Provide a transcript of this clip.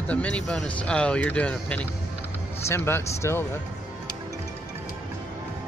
The mini bonus. Oh, you're doing a penny. $10 still, though.